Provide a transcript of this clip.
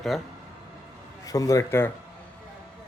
একটা সুন্দর একটা।